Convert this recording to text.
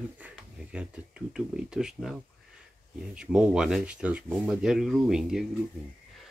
Look, I got the two tomatoes now. Yeah, small one, eh? Still small, but they're growing, they're growing.